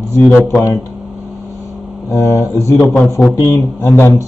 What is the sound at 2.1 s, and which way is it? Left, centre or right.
A man's voice, left.